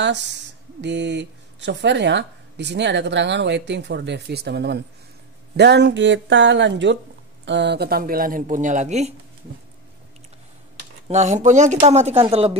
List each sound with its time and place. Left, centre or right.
0.0 s speech: right
11.1 s speech: right